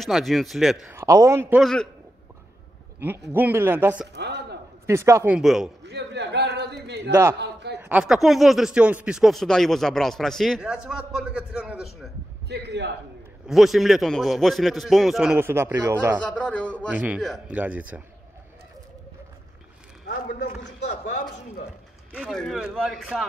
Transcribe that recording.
11 лет. А он тоже gum bilen, да, в песках он был. Да. А в каком возрасте он с песков сюда его забрал, спроси? Näçe wagt boldy getireniňize şuny? 8 лет он его, 8 лет исполнилось, он его сюда привел, да. Забрали 8 лет. Годится. Ha, bundan küçük zat barmy şunda? Var iki.